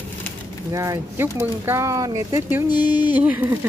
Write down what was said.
Rồi, chúc mừng con ngày Tết thiếu nhi.